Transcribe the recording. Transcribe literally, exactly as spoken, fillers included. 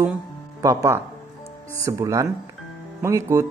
Papa sebulan mengikut.